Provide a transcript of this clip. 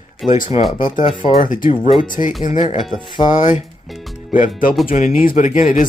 Legs come out about that far. They do rotate in there at the thigh. We have double jointed knees, but again, it is